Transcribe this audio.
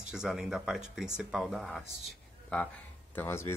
Além da parte principal da haste, tá? Então, às vezes